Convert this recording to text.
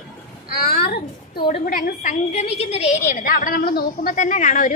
ആറും തോടും കൂടെ അങ്ങ് സംഗമിക്കുന്ന ഒരു ഏരിയയാണ് ഇത്. അവിടെ നമ്മൾ നോക്കുമ്പോൾ തന്നെ കാണാം ഒരു